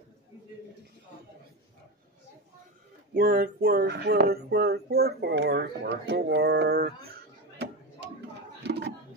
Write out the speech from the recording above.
Work, work, work, work, work, work, work, work, work.